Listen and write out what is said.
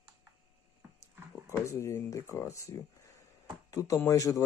Показує індикацію. Тут майже